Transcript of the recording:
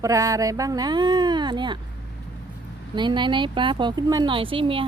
ปลาอะไรบ้างนะ เนี่ย ไหนไหนไหนปลาโผล่ขึ้นมาหน่อยสิเมีย